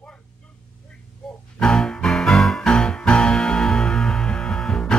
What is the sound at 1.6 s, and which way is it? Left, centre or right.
Music, centre.